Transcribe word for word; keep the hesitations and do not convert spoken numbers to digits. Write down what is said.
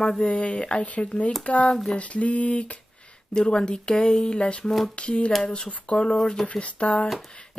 Más de I Heart Makeup, de Sleek, de Urban Decay, la Smoky, la de Dose of Colors, Jeffree Star.